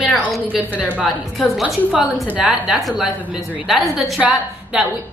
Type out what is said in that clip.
Men are only good for their bodies. Because once you fall into that, that's a life of misery. That is the trap that we...